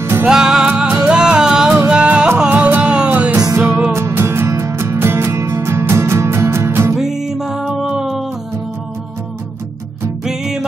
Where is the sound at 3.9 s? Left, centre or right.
Right.